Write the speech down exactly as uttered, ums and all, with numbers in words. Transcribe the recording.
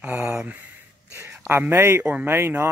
Um, I may or may not.